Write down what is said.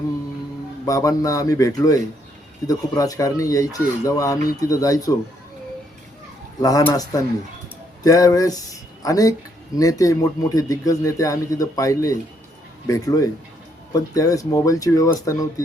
बाबांना आम्ही भेटलो आहे. तिथं खूप राजकारणी यायचे. जेव्हा आम्ही तिथं जायचो लहान असताना, त्यावेळेस अनेक नेते, मोठमोठे दिग्गज नेते आम्ही तिथं पाहिले, भेटलो आहे. पण त्यावेळेस मोबाईलची व्यवस्था नव्हती.